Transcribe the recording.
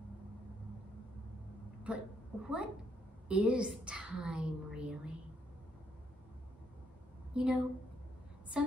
But what is time really? You know, some